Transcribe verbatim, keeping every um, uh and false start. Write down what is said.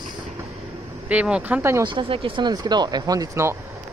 で、もう簡単にお知らせだけするんですけど、え本日の